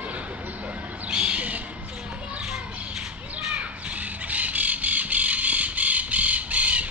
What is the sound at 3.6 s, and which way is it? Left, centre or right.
Crow, right.